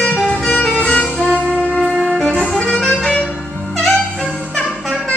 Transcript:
(no speech)